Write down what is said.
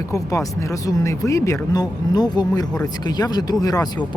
Ковбасний розумний вибір, но Новомиргородський. Я вже другий раз його.